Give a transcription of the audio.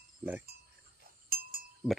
Đấy. Bật.